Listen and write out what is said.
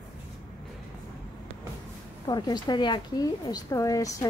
Porque este de aquí, esto es